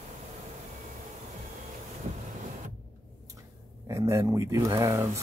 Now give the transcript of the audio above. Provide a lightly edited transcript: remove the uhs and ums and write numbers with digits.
And then we do have